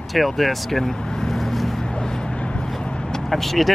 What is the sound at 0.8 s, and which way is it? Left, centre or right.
Speech, centre.